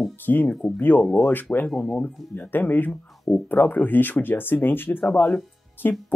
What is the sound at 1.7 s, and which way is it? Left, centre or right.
Speech, centre.